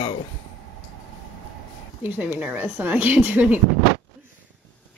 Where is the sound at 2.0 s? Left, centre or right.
Right.